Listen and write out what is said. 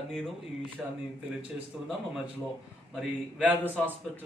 నేను ఈ విషయాన్ని తెలియజేస్తున్నాం. మా మధ్యలో మరి వేదస్ హాస్పిటల్.